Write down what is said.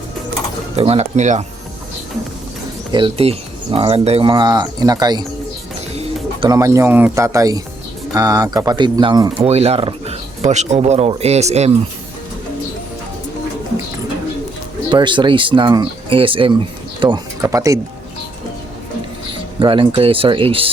Ito yung anak nila. LT. Maganda yung mga inakay. Ito naman yung tatay. Kapatid ng OLR. First overall ASM. First race ng ASM. Ito, kapatid. Galing kay Sir Ace.